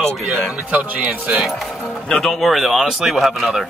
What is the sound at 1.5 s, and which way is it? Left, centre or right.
Speech, centre.